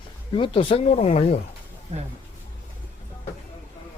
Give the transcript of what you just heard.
이것도 생노랑마요. 네.